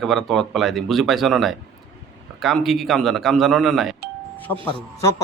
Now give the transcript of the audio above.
একেবাৰে তলত পেলাই দিম, বুজি পাইছ নে নাই? কাম কি কি কাম জান? কাম জাননে নাই? চব পাৰোঁ। চব।